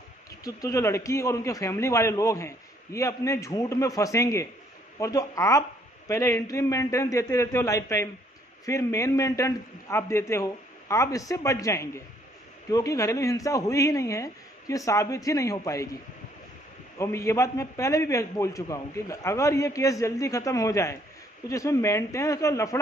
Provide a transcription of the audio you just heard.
तो जो लड़की और उनके फैमिली वाले लोग हैं ये अपने झूठ में फंसेंगे। और जो आप पहले इंटरिम मेंटेनेंस देते रहते हो लाइफ टाइम, फिर मेन मेंटेनेंस आप देते हो, आप इससे बच जाएंगे, क्योंकि घरेलू हिंसा हुई ही नहीं है तो ये साबित ही नहीं हो पाएगी। और ये बात मैं पहले भी बोल चुका हूँ कि अगर ये केस जल्दी ख़त्म हो जाए तो जिसमें मेंटेनेंस का लफड़ा।